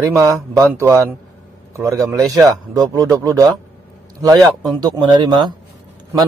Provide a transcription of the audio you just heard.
Bantuan Keluarga Malaysia 2022 layak untuk menerima.